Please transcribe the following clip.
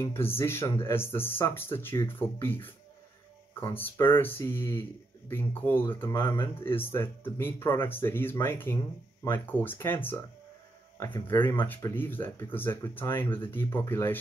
Positioned as the substitute for beef. Conspiracy being called at the moment is that the meat products that he's making might cause cancer. I can very much believe that, because that would tie in with the depopulation.